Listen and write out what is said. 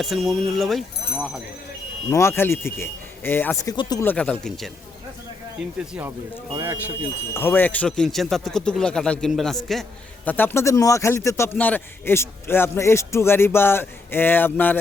আছেন মমিনুল্লাহ ভাই? নোয়াখালী। নোয়াখালী থেকে। আজকে কতগুলো কাঁঠাল কিনছেন? কিনতেছি, হবে হবে 100 কিনছি। হবে 100 কিনছেন। তাতে কতগুলো কাঁঠাল কিনবেন আজকে? তাতে আপনাদের নোয়াখালীতে তো আপনার S2 গাড়ি বা আপনার।